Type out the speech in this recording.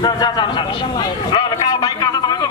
ल, कहाँ बाइक कहाँ छ तपाईँको?